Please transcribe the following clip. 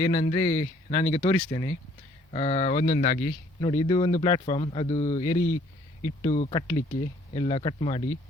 ಏನಂದರೆ ನಾನೀಗ ತೋರಿಸ್ತೇನೆ ಒಂದೊಂದಾಗಿ. ನೋಡಿ, ಇದು ಒಂದು ಪ್ಲ್ಯಾಟ್ಫಾರ್ಮ್, ಅದು ಎರಿ ಇಟ್ಟು ಕಟ್ಟಲಿಕ್ಕೆ ಎಲ್ಲ ಕಟ್ ಮಾಡಿ.